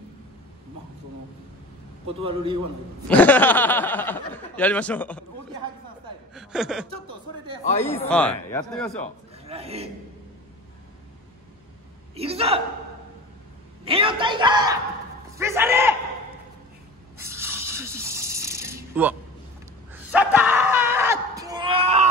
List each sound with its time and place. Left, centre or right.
2.2 s a man's voice: centre
3.1 s speech: centre
6.3 s speech: centre
9.5 s a man's voice: centre
12.2 s a man's voice: centre
13.8 s a man's voice: centre
17.2 s a sound: centre
19.9 s screaming: centre